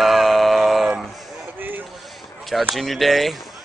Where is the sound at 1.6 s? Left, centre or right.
Right.